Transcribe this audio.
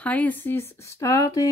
Pisces starting.